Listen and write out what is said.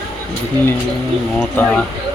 ఇది మూత.